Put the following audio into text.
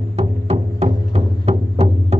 (no speech)